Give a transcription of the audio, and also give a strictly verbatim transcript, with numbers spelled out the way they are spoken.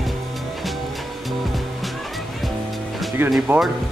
Did you get a new board?